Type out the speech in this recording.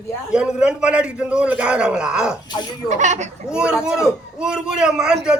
எனக்கு ரெண்டு பண்ணாடிக்கிட்டு இந்த ஊர்ல கேக்குறாங்களா? ஐயோ. ஊரு ஊரு ஊரு கூடி என் மான்.